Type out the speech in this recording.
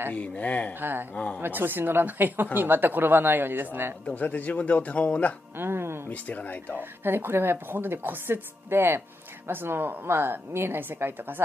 いいね。はい。まあ、調子に乗らないように、また転ばないようにですね。でもそうやって自分でお手本をな、見せていかないと。ただね、これはやっぱ本当に骨折って、まあ、まあ、見えない世界とかさ。